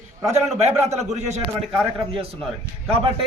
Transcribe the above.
ప్రజలను భయభ్రాంతులకు గురి చేసేటువంటి కార్యక్రమం చేస్తున్నారు. కాబట్టి.